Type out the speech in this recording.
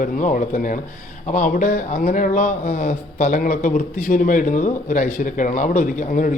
വരുന്നതും അവിടെ തന്നെയാണ്. അപ്പോൾ അവിടെ അങ്ങനെയുള്ള സ്ഥലങ്ങളൊക്കെ വൃത്തിശൂന്യമായി ഇടുന്നത് ഒരു ഐശ്വര്യക്കേടാണ്. അവിടെ അങ്ങനെ.